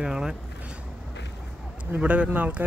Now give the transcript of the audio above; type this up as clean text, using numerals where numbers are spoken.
കാണാൻ. ഇവിടെ വരുന്ന ആൾക്കാർ.